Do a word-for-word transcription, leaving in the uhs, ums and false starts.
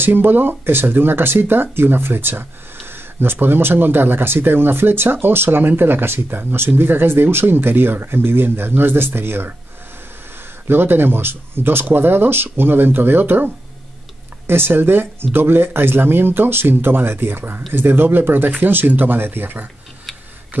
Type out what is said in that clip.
Símbolo es el de una casita y una flecha. Nos podemos encontrar la casita y una flecha o solamente la casita. Nos indica que es de uso interior en viviendas, no es de exterior. Luego tenemos dos cuadrados, uno dentro de otro. Es el de doble aislamiento sin toma de tierra. Es de doble protección sin toma de tierra.